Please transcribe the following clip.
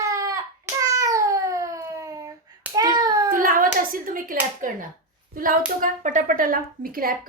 तू लावत असेल तर मी क्लॅप करणार. तू लावतो का? पटापटा लाव, मी क्लॅप.